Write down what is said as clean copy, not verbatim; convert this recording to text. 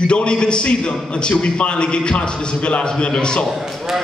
You don't even see them until we finally get conscious and realize we're under assault.